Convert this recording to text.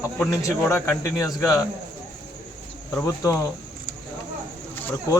అప్పటి నుంచి కూడా కంటిన్యూస్గా ప్రభుత్వం మరి కోల్.